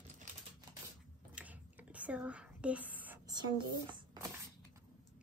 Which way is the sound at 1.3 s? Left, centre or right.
Centre.